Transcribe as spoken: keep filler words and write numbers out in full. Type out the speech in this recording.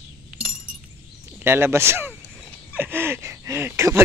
Lalabas. Kapag